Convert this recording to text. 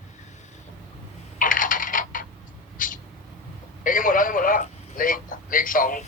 เฮ้ยจะหมดแล้วจะหมดแล้วเลขสอง